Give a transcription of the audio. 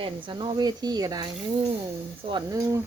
นซะเนาะเวทีก็ได้นี่ส่วนหนึ่ง